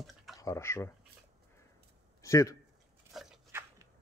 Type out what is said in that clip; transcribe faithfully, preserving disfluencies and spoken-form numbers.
Хорошо. Sit.